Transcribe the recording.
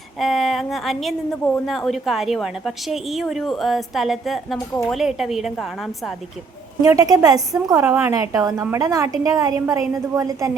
അങ്ങ് അന്യം നിന്ന് പോകുന്ന ഒരു കാര്യമാണ്. പക്ഷേ ഈ ഒരു സ്ഥലത്ത് നമുക്ക് ഓലയിട്ട വീടും കാണാൻ സാധിക്കും. ഇങ്ങോട്ടൊക്കെ ബസ്സും കുറവാണ് കേട്ടോ. നമ്മുടെ നാട്ടിന്റെ കാര്യം പറയുന്നത് പോലെ തന്നെ.